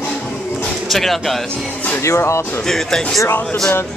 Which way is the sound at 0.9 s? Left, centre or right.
Centre.